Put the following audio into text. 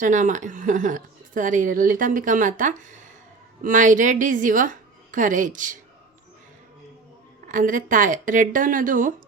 Sahasranama, sorry, Lalithambika Mata. My red is your courage. ಅಂದರೆ ತಾಯಿ red ಅನ್ನೋದು.